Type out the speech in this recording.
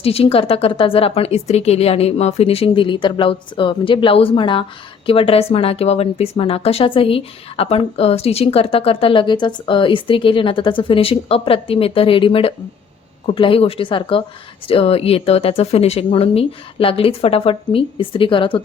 Stitching करता करता जर आपण इस्त्री केली आणि मग फिनिशिंग दिली तर ब्लाऊज, म्हणजे ब्लाऊज म्हणा किंवा ड्रेस म्हणा किंवा वन पीस म्हणा, कशाचंही आपण स्टिचिंग करता करता लगेचच इस्त्री केली ना, तर त्याचं फिनिशिंग अप्रतिम येतं. रेडीमेड कुठल्याही गोष्टीसारखं येतं त्याचं फिनिशिंग. म्हणून मी लागलीच फटाफट मी इस्त्री करत होते.